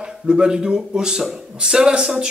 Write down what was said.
Le bas du dos au sol. On serre la ceinture.